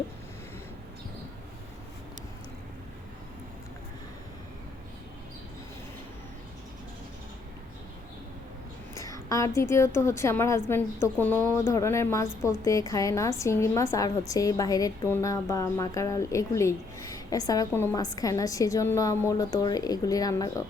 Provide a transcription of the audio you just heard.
আর দ্বিতীয়ত হচ্ছে আমার হাজব্যান্ড তো কোনো ধরনের মাছ বলতে খায় না, চিংড়ি মাছ আর হচ্ছে এই বাইরের টোনা বা মাকারাল এগুলিই, এছাড়া কোনো মাছ খায় না। সেজন্য মূলত এগুলি রান্না।